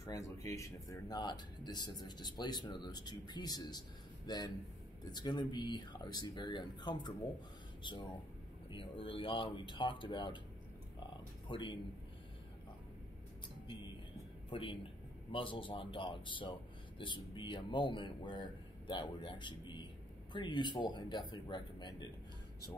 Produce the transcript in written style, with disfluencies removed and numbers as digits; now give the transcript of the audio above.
Translocation, if they're not, if there's displacement of those two pieces, then it's going to be obviously very uncomfortable. So, early on we talked about putting muzzles on dogs. So this would be a moment where that would actually be pretty useful and definitely recommended. So.